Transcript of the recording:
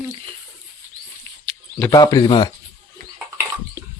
ते पापडी दे मला.